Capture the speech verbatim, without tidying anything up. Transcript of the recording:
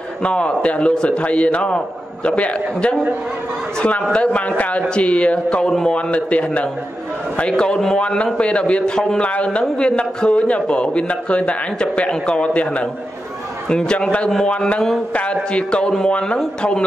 ណផ្ទះលោកសេដ្ឋីឯណោះ ជំពាក់អញ្ចឹងស្លាប់ទៅបានកើតជាកូនមាន់នៅផ្ទះហ្នឹង។ ហើយកូនមាន់ហ្នឹងពេលដែលវាធំឡើងហ្នឹង វានឹកឃើញហ៎ វានឹកឃើញតែអញជំពាក់អង្ករផ្ទះហ្នឹង អញ្ចឹងទៅមាន់ហ្នឹងកើតជាកូនមាន់ហ្នឹងធំ។